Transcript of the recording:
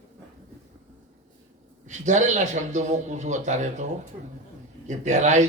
સુધારેલા શબ્દો મૂકું છું અત્યારે તો, કે પહેલા.